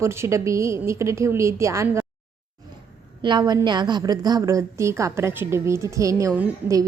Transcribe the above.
कापूरची डबी इकडे ठेवली, ती आण. लावण्या घाबरत घाबरत ती कापराची डबी तिथे नेऊन देवी.